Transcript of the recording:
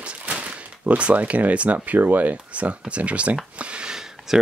Looks like, anyway, it's not pure white, so that's interesting. So